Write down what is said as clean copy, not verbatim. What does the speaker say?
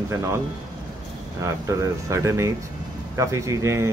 And all after a certain age काफ़ी चीज़ें।